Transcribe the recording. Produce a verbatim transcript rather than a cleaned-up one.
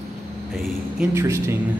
A interesting